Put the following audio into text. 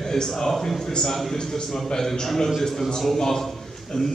Es auch interessant ist, dass man bei den Schülern das dann so macht,